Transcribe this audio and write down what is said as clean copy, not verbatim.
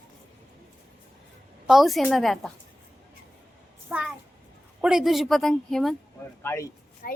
पाऊस येणार आहे आता. बाय. कुठे आहे तुझी पतंग हेमंत? काळी.